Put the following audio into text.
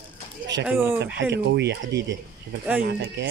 بشكل مرتب، حاجة قوية حديده. شوف الخامة.